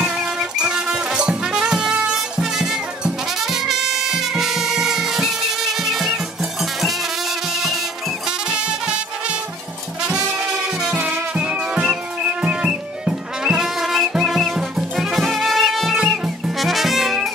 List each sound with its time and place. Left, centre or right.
0.0 s music: centre
10.0 s brass instrument: centre
11.0 s music: right; by 17.3 s centre